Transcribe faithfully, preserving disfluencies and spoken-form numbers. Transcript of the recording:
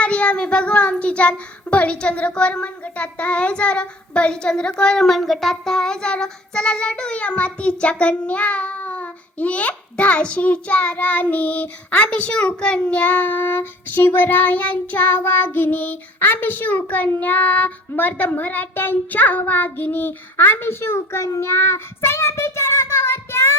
आम्ही बघू आमची जान. बळीचंद्र कोर मनगटात आहे जर, बळीचंद्र कोर मनगटात आहे जर. चला लढूया मातीच्या कन्या, ये धाशीच्या राणी, आम्ही शिवकन्या. शिवरायांच्या वाघिणी, आम्ही शिवकन्या. मर्द मराठ्यांच्या वाघिणी, आम्ही शिवकन्या. सह्याद्रीच्या रागावरत्या.